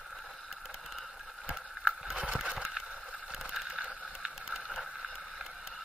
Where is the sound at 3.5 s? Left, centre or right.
Centre.